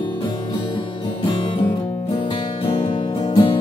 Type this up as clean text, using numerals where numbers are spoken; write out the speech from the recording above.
(no speech)